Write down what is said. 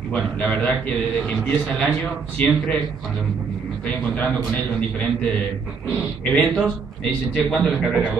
Y bueno, la verdad que desde que empieza el año, siempre cuando me estoy encontrando con ellos en diferentes eventos, me dicen: che, ¿cuándo es la carrera?